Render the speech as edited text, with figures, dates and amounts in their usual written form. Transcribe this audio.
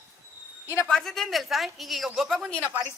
ఈయన పరిస్థితి ఏం తెలుసా? ఇక గొప్పగా ఉంది ఈయన పరిస్థితి.